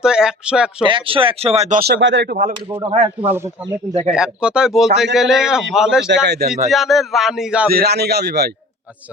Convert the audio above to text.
তো 100 100। 100 100 ভাই। দর্শক ভাইদের একটু ভালো করে গরুটা ভাই একটু ভালো করে সামনে তুমি দেখাই দেন। এক কথায় বলতে গেলে সামনে থেকে এই পর্যন্ত দেখাই দেন ভাই। ফ্রিজিয়ানের রানী গাভী। জি, রানী গাবি ভাই। আচ্ছা।